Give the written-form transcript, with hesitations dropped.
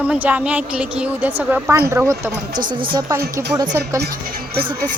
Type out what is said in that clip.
म्हणजे आम्ही ऐकले की उद्या सगळं पांढरं होतं, म्हणजे जसं जसं पालखी पुढं सरकल तसं तसं.